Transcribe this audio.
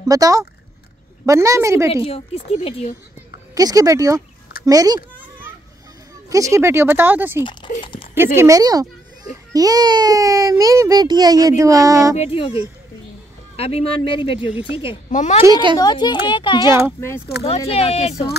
बताओ, बनना है मेरी बेटी? किसकी बेटी हो? किसकी बेटी हो? मेरी? किसकी बेटी हो बताओ तो सी। किसकी? मेरी हो? ये मेरी बेटी है, ये दुआ। मेरी बेटी हो गई। अभी मान मेरी बेटी होगी, ठीक है? मम्मा ठीक है। 2 6 1 जाओ। मैं इसको गले लगा के।